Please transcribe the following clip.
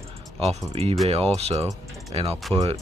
off of eBay also, and I'll put